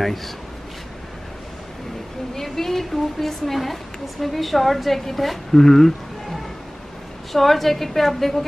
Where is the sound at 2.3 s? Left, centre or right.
Centre.